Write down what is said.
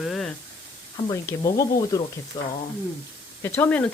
한번 이렇게 먹어보도록 했어. 처음에는.